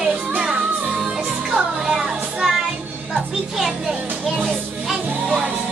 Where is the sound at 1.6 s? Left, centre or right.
Centre.